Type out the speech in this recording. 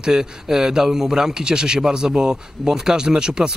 Dały mu bramki. Cieszę się bardzo, bo on w każdym meczu pracuje.